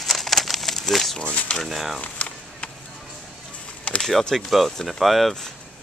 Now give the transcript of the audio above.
This one for now. Actually, I'll take both, and if I have